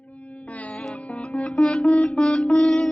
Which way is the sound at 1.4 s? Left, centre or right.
Centre.